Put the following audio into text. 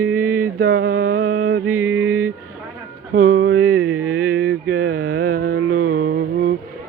দারি হয়ে গেল।